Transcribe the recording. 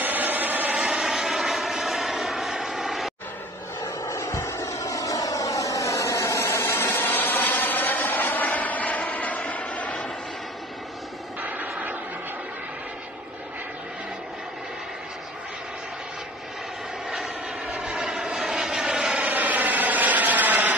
(no speech)